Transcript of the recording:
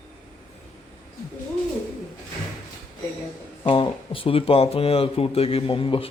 ആ ശ്രുതി പാത്രം ഞാൻ ഇറക്കി കൊടുത്തേക്ക് മമ്മി.